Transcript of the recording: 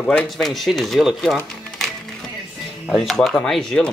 Agora a gente vai encher de gelo aqui, ó. A gente bota mais gelo.